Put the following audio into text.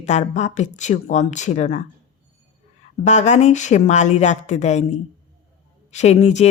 তার বাপের চেয়েও কম ছিল না। বাগানে সে মালি রাখতে দেয়নি। সে নিজে।